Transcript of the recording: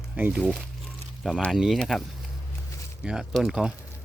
ให้ดู ประมาณนี้นะครับ นะต้นเขา